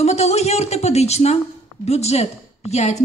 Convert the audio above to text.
Стоматологія ортопедична, бюджет 5.